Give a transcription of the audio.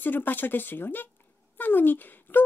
する場所ですよね。なのに、ど